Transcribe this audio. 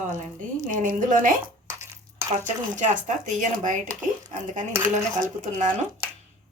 కావాలండి. నేను ఇందులోనే పచ్చడి ఉంచేస్తా, తీయను బయటికి, అందుకని ఇందులోనే కలుపుతున్నాను.